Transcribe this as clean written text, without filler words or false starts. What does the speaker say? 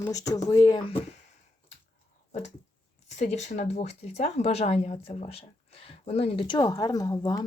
Тому що ви, от сидівши на двох стільцях, бажання оце ваше, воно ні до чого гарного вам.